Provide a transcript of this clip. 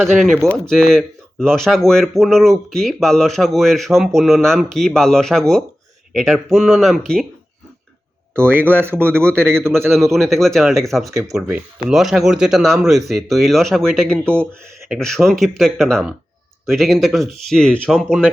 জেনে নেব যে লসাগু এর পূর্ণরূপ কি বা লসাগু এর সম্পূর্ণ নাম কি বা লসাগু এটার পূর্ণ নাম কি। তো এগুলো আজকে বলে দেবো। তো এর আগে তোমরা চ্যানেল নতুন হয়ে থাকলে চ্যানেলটাকে সাবস্ক্রাইব করবে। তো লসাগুর যেটা নাম রয়েছে, তো এই লসাগু এটা কিন্তু একটা সংক্ষিপ্ত একটা নাম। তো এটা কিন্তু একটা সম্পূর্ণ।